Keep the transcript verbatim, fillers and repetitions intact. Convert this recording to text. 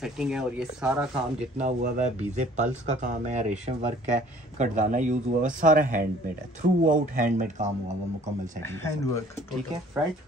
Setting है और ये सारा काम जितना हुआ हुआ है बीजे पल्स का काम है, रेशम वर्क है, कटदाना यूज हुआ हुआ है, सारा हैंडमेड है, थ्रू आउट हैंडमेड काम हुआ हुआ मुकम्मल setting, hand work, ठीक है। फ्रंट।